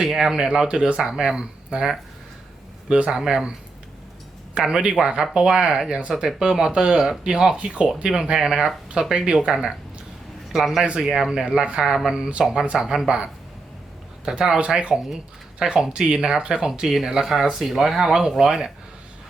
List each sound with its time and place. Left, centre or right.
0.0 s speech: centre
3.1 s speech: centre
4.5 s speech: centre
11.8 s speech: centre
14.6 s speech: right